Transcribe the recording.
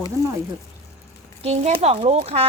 สักหน่อยเถอะ กินแค่สองลูกค่ะ